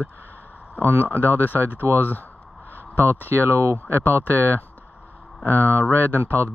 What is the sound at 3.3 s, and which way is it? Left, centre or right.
Speech, right.